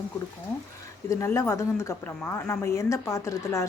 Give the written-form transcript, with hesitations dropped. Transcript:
கொடுக்கும். இது நல்லா வதங்கினதுக்கப்புறமா நம்ம எந்த பாத்திரத்தில்.